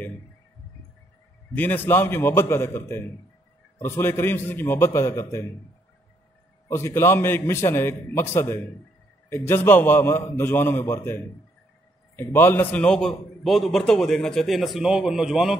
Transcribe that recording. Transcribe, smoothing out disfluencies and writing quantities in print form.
हैं, दीन इस्लाम की मोहब्बत पैदा करते हैं, रसूल करीम की मोहब्बत पैदा करते हैं। उसके कलाम में एक मिशन है, एक मकसद है, एक जज्बा नौजवानों में उभरते हैं। इकबाल नस्ल नौ को बहुत उभरता हुआ देखना चाहते हैं, नस्ल नौ को नौजवानों।